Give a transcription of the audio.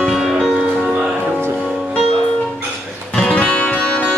Kills it.